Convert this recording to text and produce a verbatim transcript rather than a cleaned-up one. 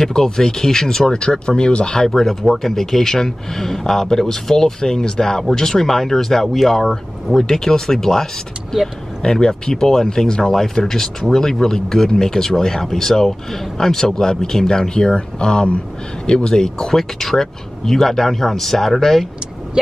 Typical vacation sort of trip. For me, it was a hybrid of work and vacation, mm-hmm. uh, but it was full of things that were just reminders that we are ridiculously blessed. Yep. And we have people and things in our life that are just really, really good and make us really happy. So yeah. I'm so glad we came down here. Um, it was a quick trip. You got down here on Saturday.